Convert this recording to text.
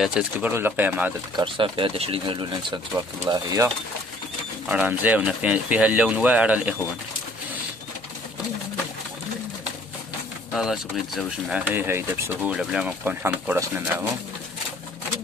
تتكبر ولا قيام عدد الذكر. صافي هذا شرينا له الإنسان تبارك الله، هي راه مزيونه فيها اللون واعر الاخوان. الله تبغي تزوج معاه هي هيدا بسهولة بلا ما نبقاو نحمقوا راسنا معاهم.